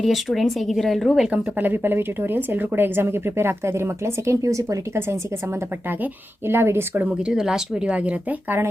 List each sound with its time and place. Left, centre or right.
0.0 s speech: centre
1.3 s a woman's voice: right
6.5 s a woman's voice: right
7.3 s speech: centre; by 8.7 s right